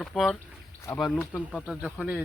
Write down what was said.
পর আবার নতুন পাতা যখনই।